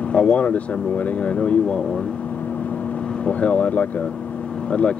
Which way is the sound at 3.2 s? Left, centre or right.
Left.